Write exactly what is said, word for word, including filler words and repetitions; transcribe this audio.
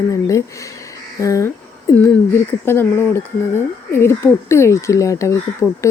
ഇന്ന് ഇവർക്കിപ്പോൾ നമ്മൾ കൊടുക്കുന്നത്, ഇവർ പൊട്ട് കഴിക്കില്ല കേട്ടോ. അവർക്ക് പൊട്ട്.